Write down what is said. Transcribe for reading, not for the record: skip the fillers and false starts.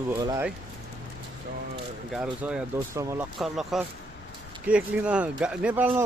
होला है, गाह्रो छ यहाँ दोस्रोमा लखर लखर केक लिन नेपालमा।